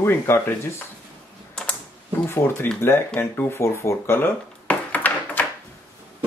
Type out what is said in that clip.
Two ink cartridges, 243 black and 244 color.